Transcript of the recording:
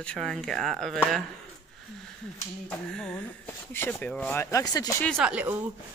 Try and get out of here. If I need any more. You should be alright. Like I said, just use that little.